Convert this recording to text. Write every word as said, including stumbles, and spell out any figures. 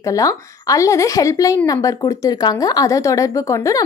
அல்லது helpline number கொடுத்துருக்காங்க, அதை தொடர்பு கொண்டு நம்ம.